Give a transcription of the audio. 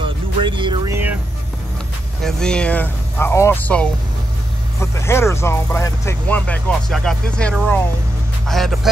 New radiator in, and then I also put the headers on, but I had to take one back off. See, I got this header on. I had to